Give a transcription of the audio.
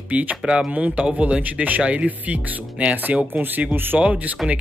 Pit para montar o volante e deixar ele fixo, né? Assim eu consigo só desconectar.